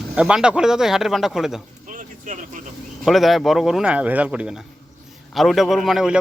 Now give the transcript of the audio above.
বানটা খুলে দাও তো, হাটের বানটা খুলে দাও, খুলে দাও। বড় গরু না, ভেজাল করিবে না। আর ওইটা গরু মানে ওইটা।